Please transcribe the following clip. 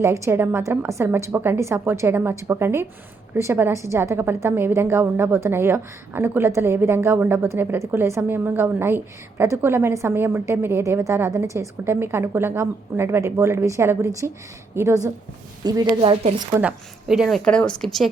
Like చేయడం మాత్రం అసలు మర్చిపోకండి, సపోర్ట్ చేయడం మర్చిపోకండి. వృషభ రాశి జాతక ఫలితం ఏ విధంగా ఉండబోతున్నాయో, అనుకూలతలు ఏ విధంగా ఉండబోతున్నాయి, ప్రతికూల ఏ సమయంగా ఉన్నాయి, ప్రతికూలమైన సమయం ఉంటే మీరు ఏ దేవతారాధన చేసుకుంటే మీకు అనుకూలంగా ఉన్నటువంటి బోలెడు విషయాల గురించి ఈరోజు ఈ వీడియో ద్వారా తెలుసుకుందాం. వీడియోను ఎక్కడ స్కిప్.